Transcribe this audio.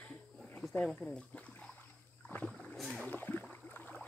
बिस्तारै बसेर।